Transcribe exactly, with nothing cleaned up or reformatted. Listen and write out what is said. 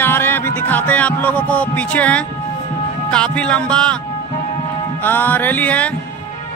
आ रहे हैं, अभी दिखाते हैं आप लोगों को। पीछे हैं, काफी लंबा रैली है।